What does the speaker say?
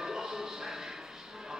Colossal statues.